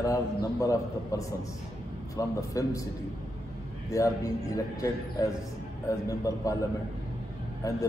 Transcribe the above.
Are number of the persons from the film city. They are being elected as member parliament and they